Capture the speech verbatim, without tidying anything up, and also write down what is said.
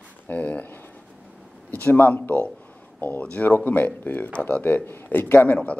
えー、いちまんとじゅうろくめいという方で、いっかいめの方。